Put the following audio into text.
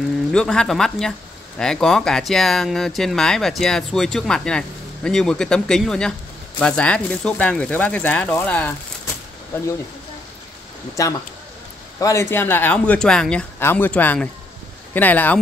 Nước nó hắt vào mắt nhá. Đấy, có cả che trên mái và che xuôi trước mặt như này. Nó như một cái tấm kính luôn nhá. Và giá thì bên shop đang gửi tới bác cái giá đó là bao nhiêu nhỉ? 100 à? Các bác lên cho em là áo mưa choàng nhá, áo mưa choàng này. Cái này là áo.